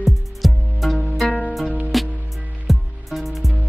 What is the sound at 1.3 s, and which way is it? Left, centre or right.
Music, left.